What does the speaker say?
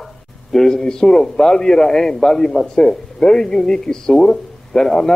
There is an isur of Bal Yira'eh, Bal Yimatzeh. Very unique isur that not